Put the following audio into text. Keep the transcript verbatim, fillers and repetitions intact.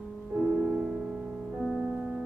(no speech)